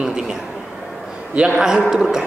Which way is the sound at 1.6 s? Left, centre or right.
Centre.